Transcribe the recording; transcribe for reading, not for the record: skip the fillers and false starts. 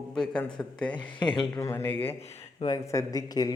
ಹೋಗ್ಬೇಕನ್ಸುತ್ತೆ ಎಲ್ಲರ ಮನೆಗೆ. ಇವಾಗ ಸದ್ಯಕ್ಕೆ.